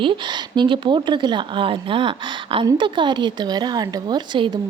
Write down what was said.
நீங்கள் போட்டிருக்கலாம். ஆனால் அந்த காரியத்தை வேற ஆண்டவர் செய்து.